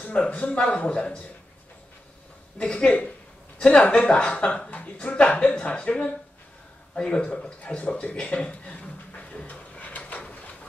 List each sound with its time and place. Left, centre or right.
0.0 s speech: left
2.6 s speech: centre